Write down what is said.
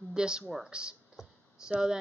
This works. So then.